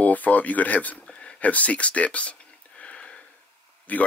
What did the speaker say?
4, 5, you could have 6 steps. If you got